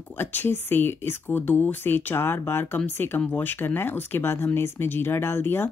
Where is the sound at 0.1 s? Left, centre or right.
Left.